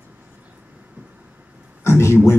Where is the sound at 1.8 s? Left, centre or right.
Left.